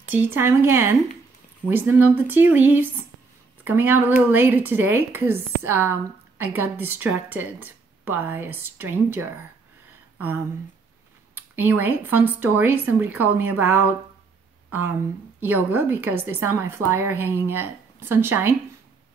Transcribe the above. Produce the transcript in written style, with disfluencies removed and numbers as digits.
Tea time again. Wisdom of the tea leaves. It's coming out a little later today because I got distracted by a stranger. Anyway, fun story. Somebody called me about yoga because they saw my flyer hanging at Sunshine.